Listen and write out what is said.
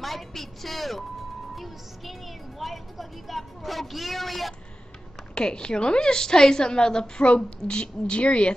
Might be too. He was skinny and white, looked like he got progeria. Okay, here, let me just tell you something about the progeria.